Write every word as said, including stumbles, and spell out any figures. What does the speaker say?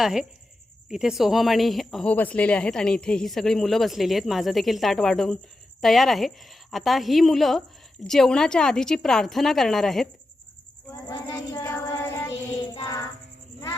आहे. इथे सोहम आणि अहो बसलेले आहेत आणि इथे ही सगळी मुलं बसलेली आहेत. माझं देखील ताट वाढवून तयार आहे. आता ही मुलं जेवणाच्या आधीची प्रार्थना करणार आहेत. वदनी कवल घेता.